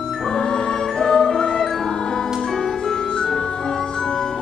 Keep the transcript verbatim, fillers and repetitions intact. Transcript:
会不会梦中去相